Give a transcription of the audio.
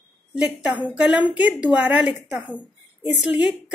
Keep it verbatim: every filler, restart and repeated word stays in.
लिखता हूँ, कलम के द्वारा लिखता हूँ, इसलिए।